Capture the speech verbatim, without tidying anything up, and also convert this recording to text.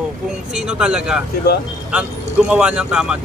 Kung sino talaga Diba? Ang gumawa ng tama.